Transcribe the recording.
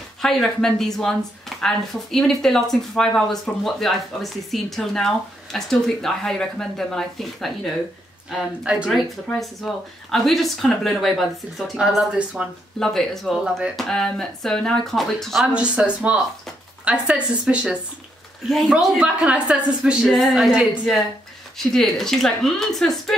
Highly recommend these ones, and even if they're lasting for 5 hours from what I've obviously seen till now, I still think that I highly recommend them, and I think that, you know, they're great for the price as well. And we're just kind of blown away by this exotic. I love this one. Love it as well. Love it. So now I can't wait to. I'm just so smart. I said suspicious. Yeah, you did. Roll back and I said suspicious. Yeah, I did. Yeah, she did. And she's like, suspicious.